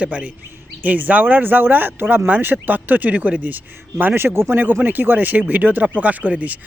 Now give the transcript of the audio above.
পারে। এই জাউরার জাউরা তোরা মানুষের তথ্য চুরি করে দিস, মানুষের গোপনে গোপনে কী করে সেই ভিডিও তোরা প্রকাশ করে দিস.